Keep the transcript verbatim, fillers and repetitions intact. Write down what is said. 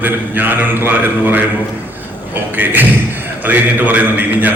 ഞാനുണ്ട്ര എന്ന് പറയുമ്പോൾ ഓക്കെ. അത് കഴിഞ്ഞിട്ട് പറയുന്നുണ്ട്, ഇനി ഞാൻ.